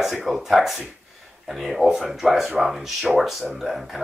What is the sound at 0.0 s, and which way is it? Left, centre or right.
Speech, centre.